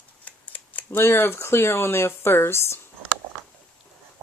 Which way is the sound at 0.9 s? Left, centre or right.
Left.